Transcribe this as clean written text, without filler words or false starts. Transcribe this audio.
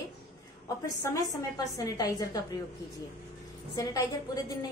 और फिर समय समय पर सैनिटाइजर का प्रयोग कीजिए। सैनिटाइजर पूरे दिन नहीं।